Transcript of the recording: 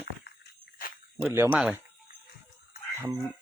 มืดเร็วมากเลย ทำ